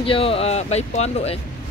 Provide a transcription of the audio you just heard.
យក3000លក់ឯង។